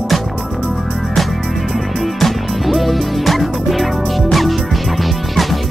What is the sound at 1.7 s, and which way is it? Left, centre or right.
Music, centre.